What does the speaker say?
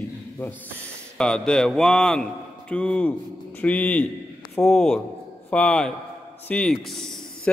Bas. De, one, two, three, four, five, six,